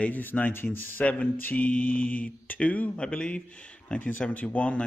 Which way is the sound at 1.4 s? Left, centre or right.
Left.